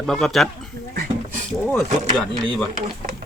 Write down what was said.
บ่าวกอบจัด โอ้ สุดยอดอีหลีบ่